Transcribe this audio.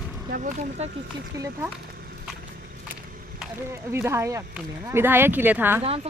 क्या बोलते हैं मतलब किस चीज के लिए था? अरे विधायक के लिए ना, विधायक के लिए था।